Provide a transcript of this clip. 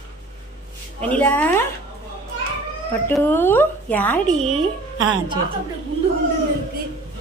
வெண்ணிலா, பட்டு, யாரடி? ஆ சரி சரி. குண்டு குண்டு இருக்கு.